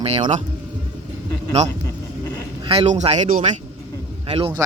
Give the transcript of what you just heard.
แมวเนาะ เนาะ ให้ลุงใส่ให้ดูไหม ให้ลุงใส่